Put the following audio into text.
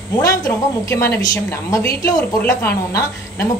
மூணாவது ரொம்ப முக்கியமான விஷயம், நம்ம வீட்டில் ஒரு பொருளை காணோம்னா நம்ம